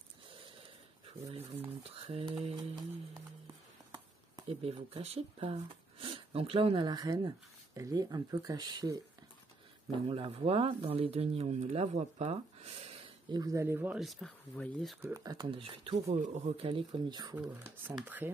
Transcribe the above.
Je voudrais vous montrer. Eh bien, vous cachez pas. Donc là, on a la reine. Elle est un peu cachée, mais on la voit. Dans les deniers, on ne la voit pas. Et vous allez voir, j'espère que vous voyez ce que... Attendez, je vais tout recaler comme il faut, centrer.